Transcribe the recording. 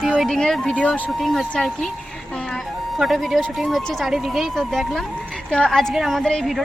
Pre ওয়েডিংয়ের video shooting হচ্ছে আর কি, photo video shooting হচ্ছে চারিদিকেই, তো দেখলাম। তো আজকের আমাদের এই ভিডিও।